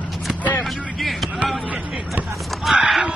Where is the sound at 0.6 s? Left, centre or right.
Centre.